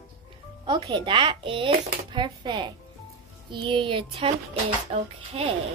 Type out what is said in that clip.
Okay, that is perfect. Your temp is okay.